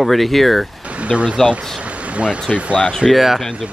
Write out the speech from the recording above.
Over to here. The results weren't too flash really, in terms of